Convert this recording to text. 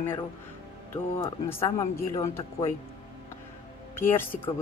То на самом деле он такой персиковый.